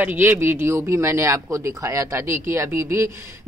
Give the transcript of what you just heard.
ये वीडियो भी मैंने आपको दिखाया था। देखिए अभी भी।